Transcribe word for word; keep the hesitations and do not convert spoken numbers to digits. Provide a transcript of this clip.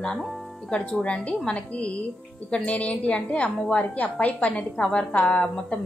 ఇక్కడ చూడండి, మనకి ఇక్కడ నేనేంటి అంటే అమ్మవారికి ఆ పైప్ అనేది కవర్ కా మొత్తం.